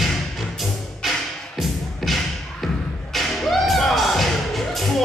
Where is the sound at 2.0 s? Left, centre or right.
Centre.